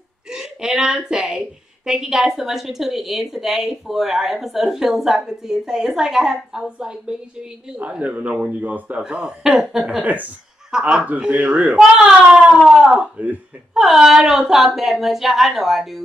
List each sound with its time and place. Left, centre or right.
0.3 s a woman's voice: centre
8.5 s speech: right
9.0 s a woman's voice: centre
10.7 s a woman's voice: centre
11.1 s speech: right
11.7 s a woman's voice: centre
13.7 s a woman's voice: centre